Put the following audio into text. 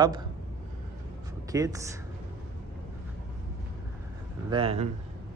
For kids. Then